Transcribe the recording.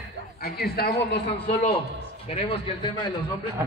Aquí estamos, no tan solo queremos que el tema de los hombres.